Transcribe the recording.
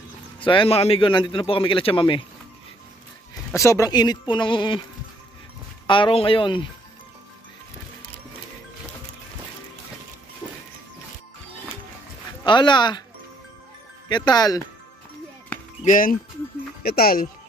So ayan mga amigo, nandito na po kami kila Chamame. Sobrang init po ng araw ngayon. Hola. ¿Qué tal? Bien. ¿Qué tal?